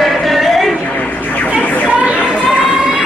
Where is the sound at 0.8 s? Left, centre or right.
Left.